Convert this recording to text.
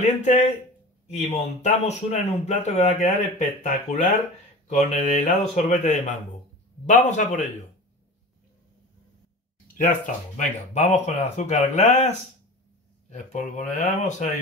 Caliente y montamos una en un plato que va a quedar espectacular con el helado sorbete de mango. Vamos a por ello. Ya estamos. Venga, vamos con el azúcar glass. Espolvoreamos ahí.